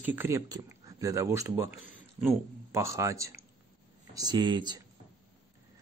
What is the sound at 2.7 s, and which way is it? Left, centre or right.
Speech, centre.